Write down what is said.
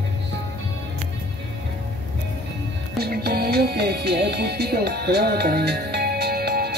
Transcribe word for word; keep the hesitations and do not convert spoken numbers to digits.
Entiendo yo que si hay bultito, creo que tenéis.